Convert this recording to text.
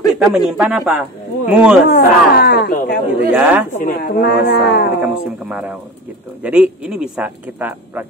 Kita menyimpan apa? Mulsa. Gitu ya. Mulsa ketika musim kemarau gitu. Jadi ini bisa kita praktekkan.